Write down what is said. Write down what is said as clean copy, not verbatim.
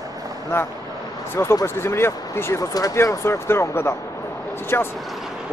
На Севастопольской земле в 1941-1942 годах. Сейчас.